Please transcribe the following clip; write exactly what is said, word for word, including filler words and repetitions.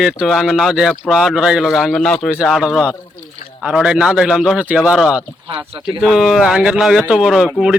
তো আঙ্গের নাও দেয়া পুরা ডরাই গেল। আঙ্গের নাও তো হয়েছে আঠারো হাত, আর ওটা না দেখলাম দশ থেকে বারো হাত, কিন্তু আঙ্গের নাও এত বড় কুমড়ি।